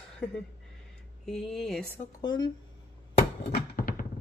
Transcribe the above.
Y eso con